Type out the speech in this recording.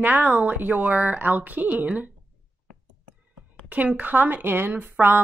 Now your alkene can come in from